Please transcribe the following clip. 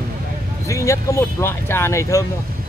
Duy nhất có một loại trà này thơm thôi.